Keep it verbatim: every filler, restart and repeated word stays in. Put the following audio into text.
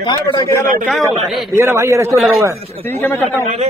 ये रहा भाई, ये रेस्टोरेंट लगा हुआ है। ठीक है, मैं करता हूँ।